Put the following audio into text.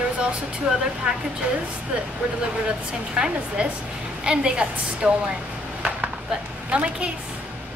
There was also two other packages that were delivered at the same time as this, and they got stolen. But not my case.